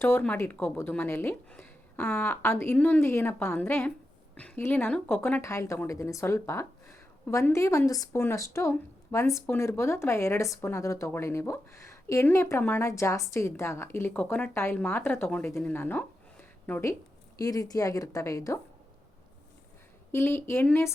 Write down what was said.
Store ಮಾಡಿ ಇಟ್ಕೋಬೋದು ಮನೆಯಲ್ಲಿ. ಅದು ಇನ್ನೊಂದು ಏನಪ್ಪ ಅಂದರೆ, ಇಲ್ಲಿ ನಾನು ಕೊಕೊನಟ್ ಆಯಿಲ್ ತೊಗೊಂಡಿದ್ದೀನಿ ಸ್ವಲ್ಪ, ಒಂದೇ ಒಂದು ಸ್ಪೂನಷ್ಟು, 1 ಸ್ಪೂನ್ ಇರ್ಬೋದು ಅಥವಾ 2 ಸ್ಪೂನ್ ಆದರೂ ತೊಗೊಳ್ಳಿ ನೀವು. ಎಣ್ಣೆ ಪ್ರಮಾಣ ಜಾಸ್ತಿ ಇದ್ದಾಗ ಇಲ್ಲಿ ಕೊಕೊನಟ್ ಆಯಿಲ್ ಮಾತ್ರ ತೊಗೊಂಡಿದ್ದೀನಿ ನಾನು. ನೋಡಿ, ಈ ರೀತಿಯಾಗಿರ್ತವೆ ಇದು. ಇಲ್ಲಿ ಎಣ್ಣೆ.